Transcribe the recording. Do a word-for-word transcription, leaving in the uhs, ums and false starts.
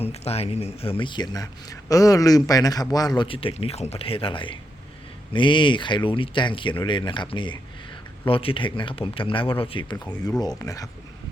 ข้างใต้นิดนึงเออไม่เขียนนะ เออ ลืมไปนะครับว่า Logitech นี้ของประเทศอะไร นี่ใครรู้นี่แจ้งเขียนไว้เลยนะครับ นี่ Logitech นะครับ ผมจำได้ว่า Logitech เป็นของยุโรปนะครับ